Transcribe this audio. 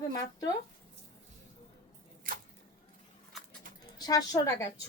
মাত্র 700 টাকা।